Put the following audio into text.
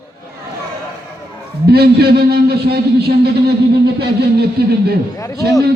BNP এবং অঙ্গ সহযোগী সংগঠনের বিভিন্ন পর্যায়ের নেতৃবৃন্দ।